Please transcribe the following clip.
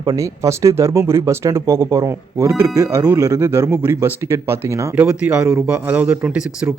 பண்ணி first Dharmapuri bus stand போக போகிறோம். ஒருத்தருக்கு அரூர்ல இருந்து தருமபுரி பஸ் டிக்கெட் பார்த்தீங்கன்னா 26 ரூபாய், அதாவது 26.